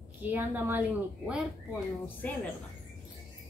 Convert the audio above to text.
¿Qué anda mal en mi cuerpo? No sé, ¿verdad?